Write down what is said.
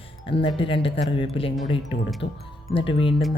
എന്നിട്ട് 2 കറിവേപ്പിലയും കൂടെ ഇട്ട് കൊടുത്തു. എന്നിട്ട് വീണ്ടും.